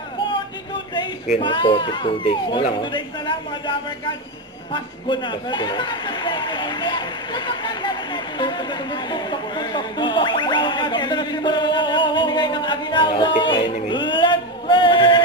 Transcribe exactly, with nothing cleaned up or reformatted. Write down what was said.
forty-two days pa! Yun, oh, forty-two days na lang, oh. forty-two days na lang, mga Dabarkads. Pasko na. Pasko na. Kaya tutok lang Dabarkads. Tutok, tutok, tutok, tutok, mga Dabarkads. Ito na simula na natin ang pamimigay ng aguinaldo. Malapit na yun, eh. Let's play!